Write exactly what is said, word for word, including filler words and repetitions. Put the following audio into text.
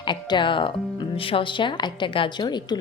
একটা শসা, একটা গাজর, একটু।